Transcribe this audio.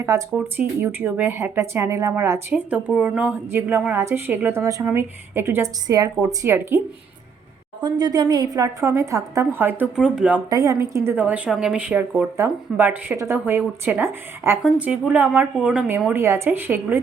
কাজ করছি, ইউটিউবে একটা চ্যানেল আমার আছে, তো পুরোনো যেগুলো আমার আছে সেগুলো তোমাদের সঙ্গে আমি একটু জাস্ট শেয়ার করছি আর কি। তখন যদি আমি এই প্ল্যাটফর্মে থাকতাম হয়তো পুরো ব্লগটাই আমি কিন্তু তোমাদের সঙ্গে আমি শেয়ার করতাম, বাট সেটা তো হয়ে উঠছে না। এখন যেগুলো আমার পুরোনো মেমোরি আছে সেগুলোই।